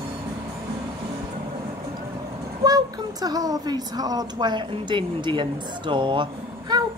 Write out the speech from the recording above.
Welcome to Harvey's Hardware and Indian Store. How